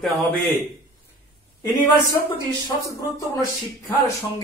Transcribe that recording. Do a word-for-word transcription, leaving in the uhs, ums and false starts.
হবে। ইউনিভার্সিটি শব্দটি সবচেয়ে গুরুত্বপূর্ণ শিক্ষার সঙ্গে।